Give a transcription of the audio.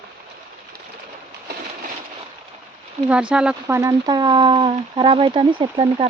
ఈ వర్షాలకు పని అంతా ఖరాబ్ అవుతుంది, చెట్లన్నీ ఖరాబ్.